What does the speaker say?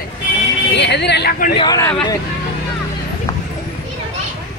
ನೀ ಹೆದಿರಲ್ಲಿ ಹಾಕೊಂಡು.